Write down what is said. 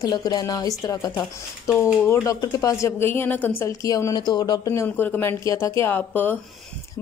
थलक रहना, इस तरह का था। तो वो डॉक्टर के पास जब गई है ना, कंसल्ट किया उन्होंने, तो डॉक्टर ने उनको रिकमेंड किया था कि आप।